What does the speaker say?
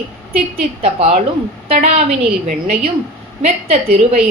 தித்தித்த பாலும் தடாவினில் வெண்ணையும் மெத்த திருவயிறு.